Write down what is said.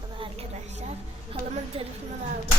Arkadaşlar, halamın telefonunu aldım.